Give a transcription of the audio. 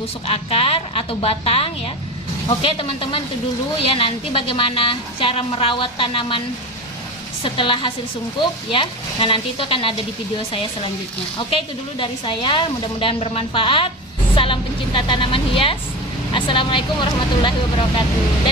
Tusuk akar atau batang ya. Oke teman-teman, itu dulu ya. Nanti bagaimana cara merawat tanaman setelah hasil sungkup ya. Nah, nanti itu akan ada di video saya selanjutnya. Oke, itu dulu dari saya, mudah-mudahan bermanfaat. Salam pencinta tanaman hias. Assalamualaikum warahmatullahi wabarakatuh.